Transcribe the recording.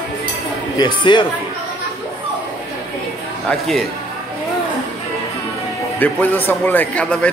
Terceiro? Aqui. Depois essa molecada vai